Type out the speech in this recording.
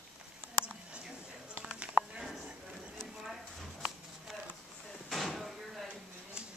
I think it was the nurse or the midwife that said, "Oh, you're not even in here.